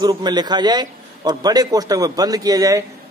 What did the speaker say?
रूप में लिखा जाए और बड़े कोष्टक में बंद किया जाए।